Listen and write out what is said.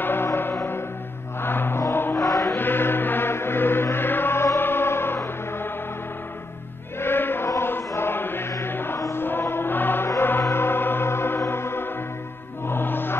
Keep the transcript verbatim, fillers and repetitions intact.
Accompagner. Et consoler dans son malheur. Mon